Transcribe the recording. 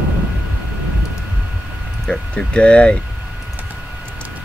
オッケーオッケー。